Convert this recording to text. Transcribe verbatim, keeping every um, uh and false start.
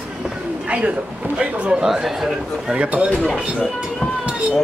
はい、どうぞ。はい、どうぞ。ありがとう。